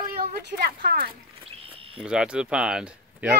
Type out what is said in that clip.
Over to that pond. It goes out to the pond. Yep.